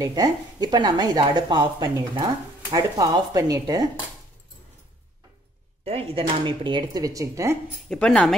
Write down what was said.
இப்போ நம்ம இதை அடுப்பை ஆஃப் பண்ணிடலாம். அடுப்பை ஆஃப் பண்ணிட்டு இதை நாம் இப்படி எடுத்து வச்சுக்கிட்டு இப்போ நாம்